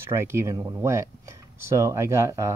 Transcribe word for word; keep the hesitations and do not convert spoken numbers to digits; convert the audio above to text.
Strike even when wet. So I got uh,